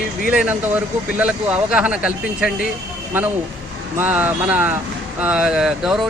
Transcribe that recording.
వీలైనంత వరకు పిల్లలకు అవగాహన కల్పించండి. మనము మన గౌరవ.